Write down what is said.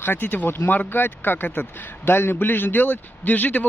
Хотите вот моргать, как этот дальний ближний делать, держите вот.